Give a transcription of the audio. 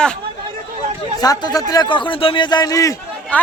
ছাত্রছাত্রীরা কখনো দমিয়ে যায়নি।